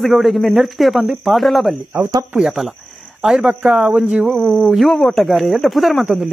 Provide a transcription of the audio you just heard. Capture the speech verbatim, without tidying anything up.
ಗೌಡೆಗೆ ಮೇ ನೆರ್ತೆ ಬಂದು ಪಾಡ್ರಲ ಬಲ್ಲಿ ಅವು ತಪ್ಪು ಯಪಲ. ಆಯ್ರ್ ಬಕ್ಕ ಒಂಜಿ ಯುವ ಓಟಗಾರೆ ಎಡ್ಡೆ ಪುದರ್ ಮಂತೊಂದು.